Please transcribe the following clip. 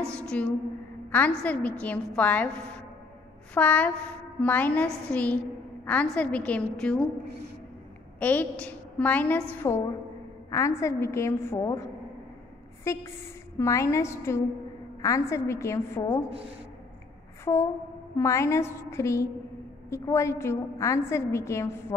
2, answer became 5. 5 minus 3, answer became 2. 8 minus 4, answer became 4. 6 minus 2, answer became 4. 4 minus 3 equal to answer became 1.